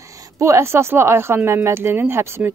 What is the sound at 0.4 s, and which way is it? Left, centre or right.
A woman's voice, right.